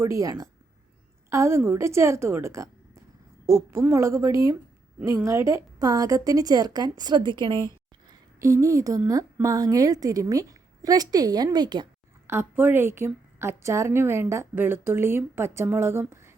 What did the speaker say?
പൊടിയാണ്, അതും കൂടി ചേർത്ത് കൊടുക്കാം. ഉപ്പും മുളക് പൊടിയും നിങ്ങളുടെ പാകത്തിന് ചേർക്കാൻ ശ്രദ്ധിക്കണേ. ഇനി ഇതൊന്ന് മാങ്ങയിൽ തിരുമ്മി റെസ്റ്റ് ചെയ്യാൻ വയ്ക്കാം. അപ്പോഴേക്കും അച്ചാറിന് വേണ്ട വെളുത്തുള്ളിയും പച്ചമുളകും.